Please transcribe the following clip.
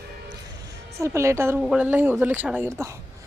ಸ್ವಲ್ಪ ಲೇಟ್ ಆದ್ರೆ ಹೂಗಳೆಲ್ಲ ಹಿಂಗೆ ಉದುರ್ಲಿಕ್ಕೆ ಸ್ಟಾರ್ಟ್ ಆಗಿರ್ತಾವೆ.